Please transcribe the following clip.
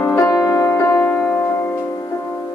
(no speech)